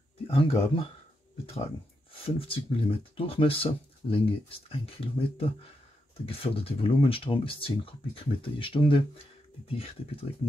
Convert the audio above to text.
Die Angaben betragen 50 mm Durchmesser, Länge ist 1 Kilometer, der geförderte Volumenstrom ist 10 Kubikmeter je Stunde, die Dichte beträgt